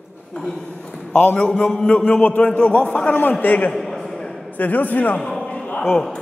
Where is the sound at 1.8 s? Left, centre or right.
Left.